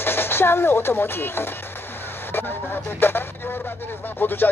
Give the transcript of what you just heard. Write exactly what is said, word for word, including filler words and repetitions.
Şanlı Otomotiv. Devam ediyor. Ben Deniz Mahmut Uçak.